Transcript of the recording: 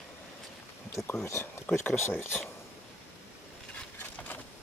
Такой вот красавец.